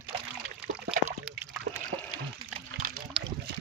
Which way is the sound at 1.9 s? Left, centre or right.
Right.